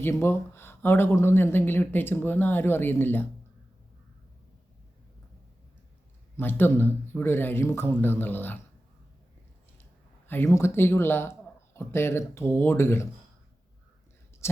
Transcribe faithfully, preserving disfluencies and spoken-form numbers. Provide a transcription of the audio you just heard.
ക്കുമ്പോൾ അവിടെ കൊണ്ടുവന്ന് എന്തെങ്കിലും ഇട്ടേച്ചും പോകുന്ന ആരും അറിയുന്നില്ല. മറ്റൊന്ന്, ഇവിടെ ഒരു അഴിമുഖമുണ്ട് എന്നുള്ളതാണ്. അഴിമുഖത്തേക്കുള്ള ഒട്ടേറെ തോടുകളും.